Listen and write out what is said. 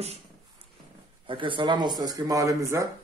Herkese selam olsun eski mahallemize.